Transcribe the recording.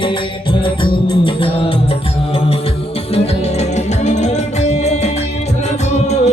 प्रभु दा नाम। प्रभु।